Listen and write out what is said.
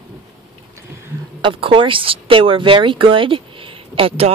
Of course, they were very good at